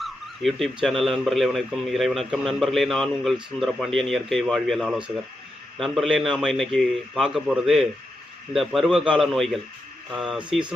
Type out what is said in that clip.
YouTube channel நண்பர்களே வணக்கம், இறை வணக்கம். நண்பர்களே, நான் உங்கள் சுந்தரபாண்டியன், இயற்கை வாழ்வியல் ஆலோசகர். நண்பர்களே, நாம் இன்னைக்கு பார்க்க போகிறது இந்த பருவகால நோய்கள், சீசனல்.